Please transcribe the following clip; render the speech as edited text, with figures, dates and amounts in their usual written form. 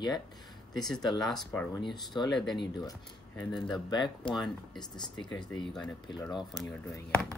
Yet this is the last part. When you install it, then you do it. And then the back one is the stickers that you're gonna peel it off when you're doing it.